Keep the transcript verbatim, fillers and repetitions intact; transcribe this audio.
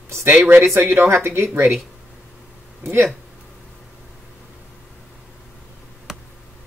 Stay ready so you don't have to get ready. Yeah.